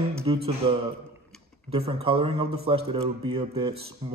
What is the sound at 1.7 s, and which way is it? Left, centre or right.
A man's voice, centre.